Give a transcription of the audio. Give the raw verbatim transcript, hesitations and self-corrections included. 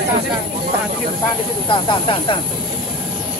Tahan di situ, tahan di situ, tahan, tahan, tahan, tahan.